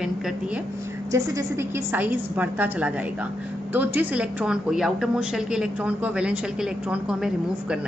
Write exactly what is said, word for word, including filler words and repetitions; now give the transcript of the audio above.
करती है। जैसे जैसे देखिए साइज बढ़ता चला जाएगा तो जिस इलेक्ट्रॉन को या outer most shell के इलेक्ट्रॉन को, वैलेंस शेल के इलेक्ट्रॉन को हमें रिमूव करना।